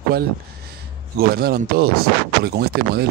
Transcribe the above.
Cual gobernaron todos, porque con este modelo.